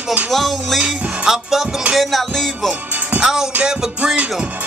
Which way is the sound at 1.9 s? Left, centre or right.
Centre.